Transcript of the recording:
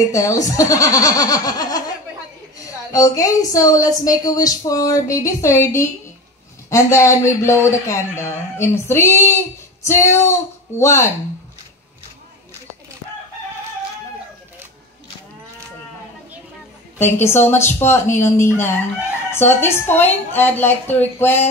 Tells. Okay, so let's make a wish for baby 30. And then we blow the candle. In 3, 2, 1. Thank you so much po, Ninong Ninang. So at this point, I'd like to request